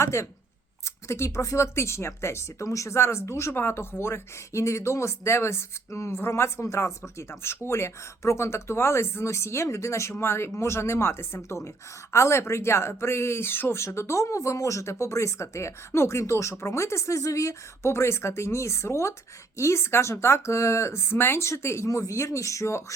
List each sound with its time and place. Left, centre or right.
0.0 s speech: left